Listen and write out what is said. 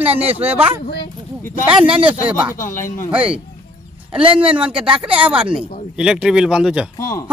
ନାଇଁ ଶୋଇବା, ଫ୍ୟାନ୍ ନାଇଁ ଶୋଇବା। ହଇ, ଲାଇନମ୍ୟାନ୍ ମାନକେ ଡାକଲେ ଆବାର୍ ନାଇଁ। Electric bill ବାନ୍ଧୁଛ? ହଁ।